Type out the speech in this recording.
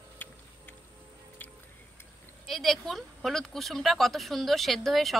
এই দেখুন হলুদ কুসুমটা কত সুন্দর সেদ্ধ হয়ে।